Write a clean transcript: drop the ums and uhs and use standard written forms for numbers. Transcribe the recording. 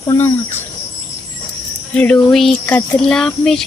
পোনা মাছ, রুই, কাতলা।